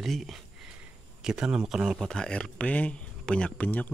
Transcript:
Jadi kita nemu knalpot HRP banyak-banyak.